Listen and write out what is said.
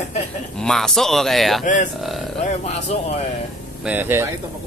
Masuk kayak ya. Wes, masuk. Nih,